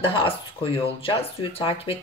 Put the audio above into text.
Daha az su koyuyor olacağız. Suyu takip.